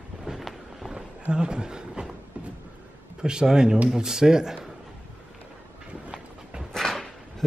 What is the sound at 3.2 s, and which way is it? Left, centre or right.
Speech, centre.